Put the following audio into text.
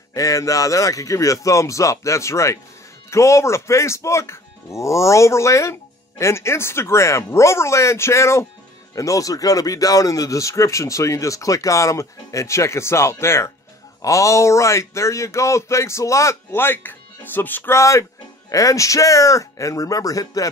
And then I can give you a thumbs up. That's right. Go over to Facebook, Roverland, and Instagram, Roverland Channel. And those are going to be down in the description, so you can just click on them and check us out there. All right, there you go. Thanks a lot. Like, subscribe, and share. And remember, hit that